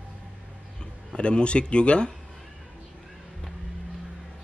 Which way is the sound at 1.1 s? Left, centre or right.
Left.